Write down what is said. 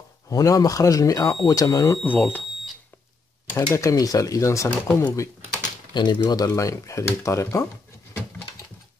هنا مخرج 180 فولت. هذا كمثال. إذا سنقوم بوضع ال line بهذه الطريقة.